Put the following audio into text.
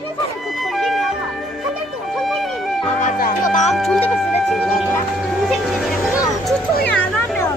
사람 그 걸리면 한 달 동안 선생님이랑 아, 맞아. 이거 막 존댓말 내 친구들이랑 동생들이랑 그리고 튜토리얼 안 하면.